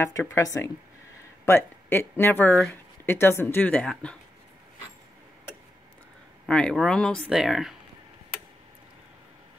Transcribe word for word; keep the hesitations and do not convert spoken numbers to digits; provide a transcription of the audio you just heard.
After pressing. But it never, it doesn't do that. All right, we're almost there.